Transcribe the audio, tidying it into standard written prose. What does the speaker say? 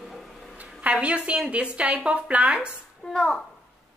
Have you seen this type of plants? No.